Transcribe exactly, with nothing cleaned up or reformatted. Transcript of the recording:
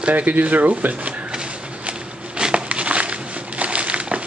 Packages are open.